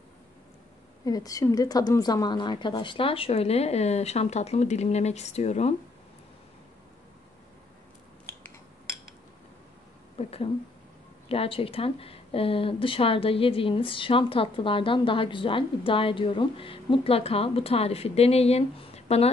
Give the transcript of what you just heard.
Evet, şimdi tadım zamanı arkadaşlar. Şöyle şam tatlımı dilimlemek istiyorum. Bakın, gerçekten dışarıda yediğiniz şam tatlılardan daha güzel iddia ediyorum. Mutlaka bu tarifi deneyin. Bana